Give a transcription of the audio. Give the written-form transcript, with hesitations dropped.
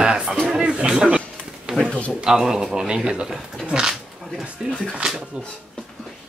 はい、どうぞ。あ、ごめんごめん、このメインフェーズだけ。捨てる。発動。